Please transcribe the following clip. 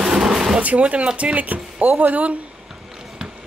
Want je moet hem natuurlijk open doen.